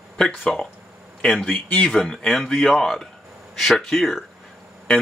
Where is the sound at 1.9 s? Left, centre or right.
Centre.